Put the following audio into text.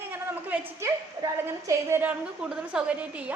ഇങ്ങനെ നമുക്ക് വെച്ചിട്ട് ഒരാളിങ്ങനെ ചെയ്തു തരാണെങ്കിൽ കൂടുതൽ സൗകര്യമായിട്ട് ചെയ്യാം.